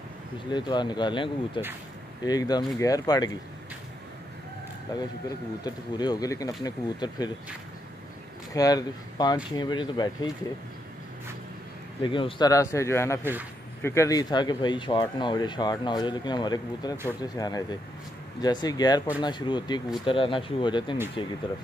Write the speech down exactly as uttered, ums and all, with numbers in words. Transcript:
पिछले इतवार निकाले हैं कबूतर, एकदम ही गैर पड़ गई। लगा शुक्र कबूतर तो पूरे हो गए, लेकिन अपने कबूतर फिर खैर पाँच छः बजे तो बैठे ही थे, लेकिन उस तरह से जो है ना फिर फिक्र ही था कि भाई शॉर्ट ना हो जाए, शॉर्ट ना हो जाए। लेकिन हमारे कबूतर थोड़े से सियाने थे, जैसे ही गैर पड़ना शुरू होती है कबूतर आना शुरू हो जाते हैं नीचे की तरफ।